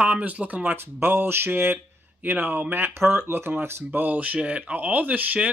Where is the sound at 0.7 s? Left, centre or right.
Right.